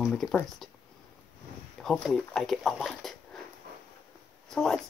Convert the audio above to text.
We get first. Hopefully I get a lot. So let's